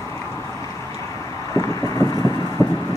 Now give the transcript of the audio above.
(no speech)